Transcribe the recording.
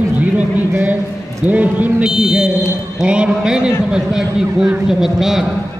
0 की है, 2-0 की है और मैं नहीं समझता कि कोई चमत्कार।